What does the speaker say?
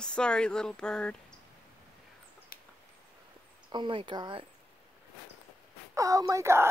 Sorry, little bird. Oh my god. Oh my god.